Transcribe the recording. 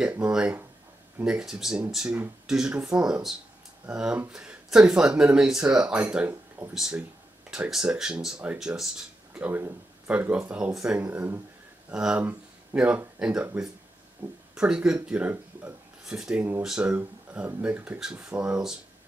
Get my negatives into digital files. 35mm, I don't obviously take sections, I just go in and photograph the whole thing and end up with pretty good, 15 or so megapixel files.